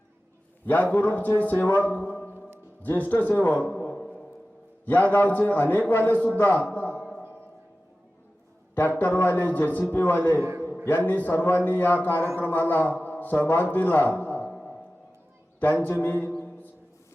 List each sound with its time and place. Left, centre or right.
0.6 s a man's voice: left
3.9 s a sound: centre
4.9 s a man's voice: left
8.7 s a man's voice: left
15.8 s a man's voice: left